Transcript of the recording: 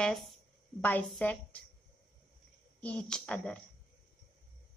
S bisect each other.